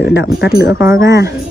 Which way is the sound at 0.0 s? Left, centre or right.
Left.